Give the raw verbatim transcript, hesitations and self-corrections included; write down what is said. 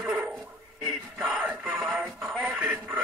It's time for my coffin.